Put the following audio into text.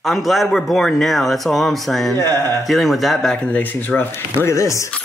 I'm glad we're born now. That's all I'm saying. Yeah. Dealing with that back in the day seems rough. And look at this.